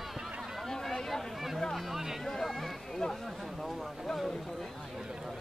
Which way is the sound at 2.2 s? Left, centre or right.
Centre.